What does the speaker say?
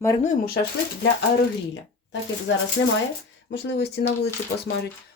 Маринуємо шашлик для аерогріля. Так як зараз немає можливості на вулиці посмажити.